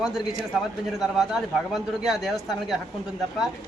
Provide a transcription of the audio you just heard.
భగవంతుడికి ఇచ్చిన సమర్పించిన తర్వాత అది భగవంతుడికి ఆ దేవస్థానానికి హక్కు ఉంటుంది తప్ప.